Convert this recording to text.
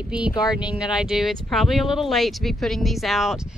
Bee gardening that I do. It's probably a little late to be putting these out.